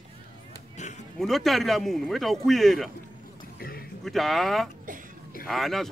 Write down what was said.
Munotarira munhu moita kuyera kuti haa, haana.